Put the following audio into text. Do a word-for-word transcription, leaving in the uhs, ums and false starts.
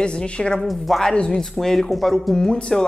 A gente gravou vários vídeos com ele, comparou com muitos celulares.